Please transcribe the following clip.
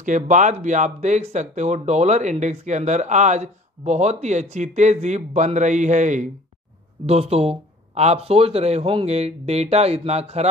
उसके बाद भी आप देख सकते हो डॉलर इंडेक्स के अंदर आज बहुत ही अच्छी तेजी बन रही है। दोस्तों, आप सोच रहे होंगे डेटा इतना खराब।